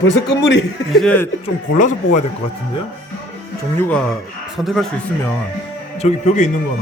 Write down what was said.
벌써 끝물이. 이제 좀 골라서 뽑아야 될 것 같은데요? 종류가 선택할 수 있으면 저기 벽에 있는 건.